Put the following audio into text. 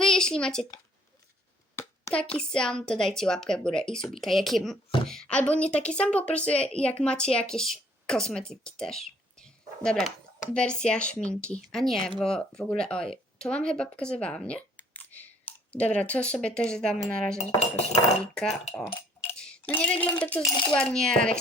Wy, jeśli macie taki sam, to dajcie łapkę w górę i subika. Albo nie taki sam, po prostu jak macie jakieś kosmetyki też. Dobra, wersja szminki. A nie, bo w ogóle oj, to wam chyba pokazywałam, nie? Dobra, to sobie też damy na razie do tego słoika. O. No nie wygląda to zbyt ładnie, ale